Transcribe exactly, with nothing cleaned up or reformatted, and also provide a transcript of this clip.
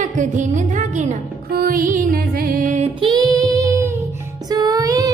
धिन धागिना खोई नजर थी सोए।